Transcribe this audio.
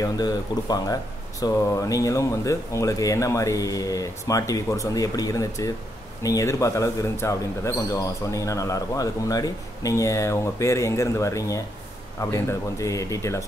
வந்து கொடுப்பாங்க. ஸோ நீங்களும் வந்து உங்களுக்கு என்ன மாதிரி smart TV course வந்து எப்படி இருந்துச்சு, நீங்கள் எதிர்பார்த்த அளவுக்கு இருந்துச்சா அப்படின்றத கொஞ்சம் சொன்னீங்கன்னா நல்லாயிருக்கும். அதுக்கு முன்னாடி நீங்கள் உங்கள் பேர், எங்கேருந்து வர்றீங்க அப்படின்றத கொஞ்சம் டீட்டெயிலாக.